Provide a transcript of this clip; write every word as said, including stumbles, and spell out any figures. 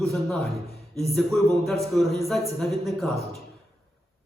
Дуже наглі, і з якої волонтерської організації навіть не кажуть.